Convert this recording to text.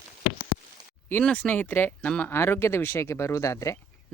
ಇನ್ನು ಸ್ನೇಹಿತರೆ, ನಮ್ಮ ಆರೋಗ್ಯದ ವಿಷಯಕ್ಕೆ ಬರುವುದಾದರೆ.